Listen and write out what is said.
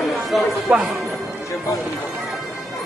Wow.